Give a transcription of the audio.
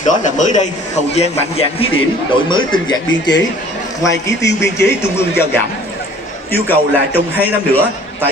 Đó là mới đây, Hậu Giang mạnh dạn thí điểm đổi mới tinh giản biên chế, ngoài chỉ tiêu biên chế trung ương giao giảm. Yêu cầu là trong 2 năm nữa phải.